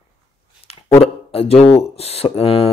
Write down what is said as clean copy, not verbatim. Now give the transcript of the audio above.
और जो